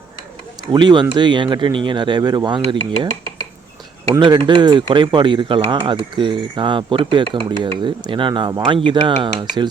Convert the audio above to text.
உளி வந்து என்கிட்ட நீங்கள் நிறையா பேர் வாங்குறீங்க. 1 2 குறைபாடு இருக்கலாம், அதுக்கு நான் பொறுப்பேற்க முடியாது. ஏன்னா நான் வாங்கி தான் சேல்ஸ்.